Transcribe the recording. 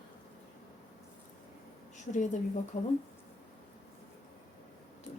Şuraya da bir bakalım. Dur.